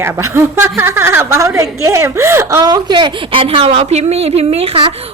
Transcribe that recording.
About the game. Okay, and how about พิมมี่พิมมี่คะ?